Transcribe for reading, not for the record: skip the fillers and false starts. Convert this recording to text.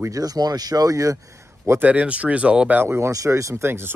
We just want to show you what that industry is all about. We want to show you some things.